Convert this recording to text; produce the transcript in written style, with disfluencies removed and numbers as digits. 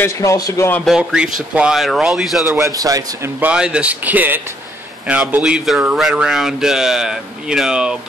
Guys can also go on Bulk Reef Supply or all these other websites and buy this kit. And I believe they're right around, you know,